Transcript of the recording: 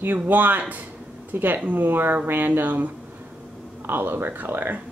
You want to get more random all over color.